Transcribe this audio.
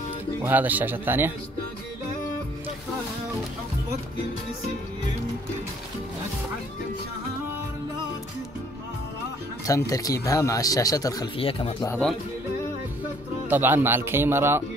وهذا الشاشة الثانية. تم تركيبها مع الشاشة الخلفية كما تلاحظون، طبعا مع الكاميرا.